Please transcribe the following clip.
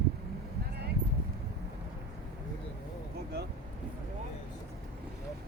Uwaga.